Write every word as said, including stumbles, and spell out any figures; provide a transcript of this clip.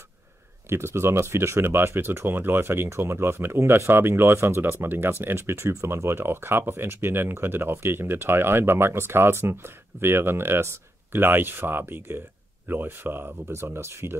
Gibt es besonders viele schöne Beispiele zu Turm und Läufer gegen Turm und Läufer mit ungleichfarbigen Läufern, sodass man den ganzen Endspieltyp, wenn man wollte, auch Karpov-Endspiel nennen könnte. Darauf gehe ich im Detail ein. Bei Magnus Carlsen wären es gleichfarbige Läufer, wo besonders viele